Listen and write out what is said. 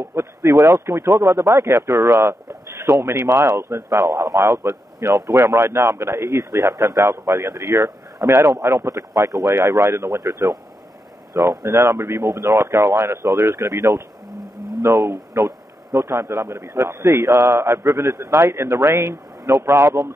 Let's see, what else can we talk about the bike after so many miles? And it's not a lot of miles, but you know, the way I'm riding now, I'm going to easily have 10,000 by the end of the year. I mean, I don't put the bike away. I ride in the winter too. So, and then I'm going to be moving to North Carolina, so there's going to be no time that I'm going to be stopping. Let's see. I've driven it at night in the rain, no problems.